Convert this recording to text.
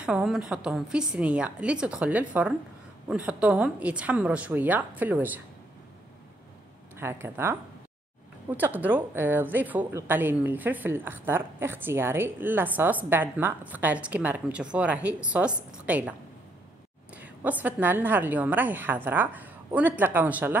ونحطوهم في صينية اللي تدخل للفرن ونحطوهم يتحمروا شوية في الوجه هكذا. وتقدروا تضيفوا القليل من الفلفل الأخضر اختياري la sauce بعد ما ثقالت كما راكم تشوفوا راهي صوص ثقيلة. وصفتنا لنهار اليوم راهي حاضره، ونتلاقاو ان شاء الله.